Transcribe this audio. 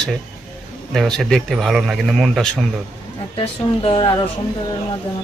দেখো, সে দেখতে ভালো না, কিন্তু মনটা সুন্দর। একটা সুন্দর আর সুন্দরের মধ্যে।